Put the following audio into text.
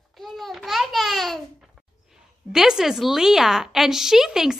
This is Leah, and she thinks